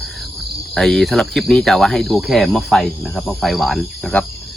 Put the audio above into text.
ไอ้สำหรับคลิปนี้จะว่าให้ดูแค่มะไฟนะครับมะไฟหวานนะครับ